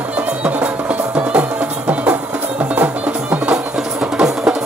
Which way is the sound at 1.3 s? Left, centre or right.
Right.